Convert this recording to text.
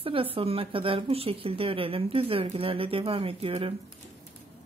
Sıra sonuna kadar bu şekilde örelim. Düz örgülerle devam ediyorum.